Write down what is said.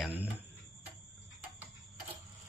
ง